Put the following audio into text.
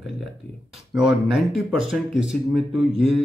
जाती है। और 90% केसेज में तो ये